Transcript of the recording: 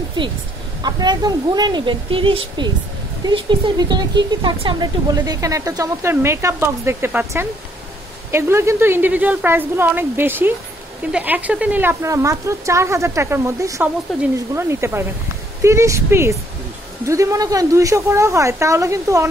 Fixed, আপনারা একদম গুনে নেবেন 30 পিস। 30 পিসের ভিতরে কি কি থাকছে আমরা একটু বলে দিই। এখানে একটা চমৎকার মেকআপ বক্স দেখতে পাচ্ছেন। এগুলো কিন্তু ইন্ডিভিজুয়াল প্রাইসগুলো অনেক বেশি, কিন্তু একসাথে নিলে আপনারা মাত্র 4000 টাকার মধ্যে সমস্ত জিনিসগুলো নিতে পারবেন। 30 পিস যদি মনে করেন 200 করে হয় তাহলে কিন্তু।